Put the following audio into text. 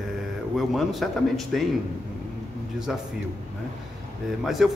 O Elmano certamente tem um desafio, né? Mas eu